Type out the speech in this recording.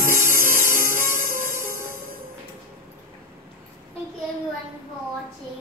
Thank you everyone for watching.